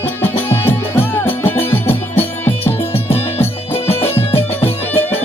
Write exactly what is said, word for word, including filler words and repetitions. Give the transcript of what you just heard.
(no speech)